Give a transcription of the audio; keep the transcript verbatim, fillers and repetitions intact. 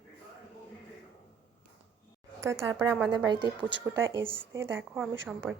তো তারপরে আমাদের বাড়িতে পুচকুটা এসছে, দেখো আমি সম্পর্কে।